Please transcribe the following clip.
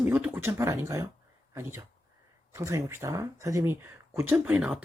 이것도 9.8 아닌가요? 아니죠. 상상해 봅시다. 선생님이 9.8이 나왔다.